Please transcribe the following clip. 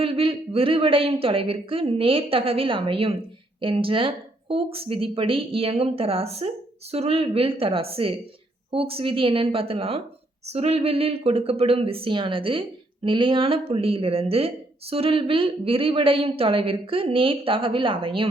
சுருள்வில் விரிவடையும் தொலைவிற்கு நேர்த்தகவில் அமையும் என்ற ஹூக்ஸ் விதிப்படி இயங்கும் தராசு சுருள்வில் தராசு. ஹூக்ஸ் விதி என்னன்னு பார்த்தலாம். சுருள்வில்லில் கொடுக்கப்படும் விசையானது நிலையான புள்ளியிலிருந்து சுருள்வில் விரிவடையும் தொலைவிற்கு நேர்த்தகவில் அமையும்.